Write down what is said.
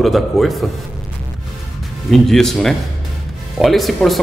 Da coifa. Lindíssimo, né? Olha esse porcelanato.